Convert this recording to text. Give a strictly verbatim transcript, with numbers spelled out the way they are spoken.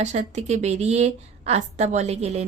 প্রাসাদ থেকে বেরিয়ে আস্তাবলে গেলেন।